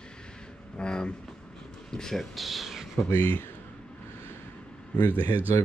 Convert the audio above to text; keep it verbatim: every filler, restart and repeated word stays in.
Um, except probably move the heads over.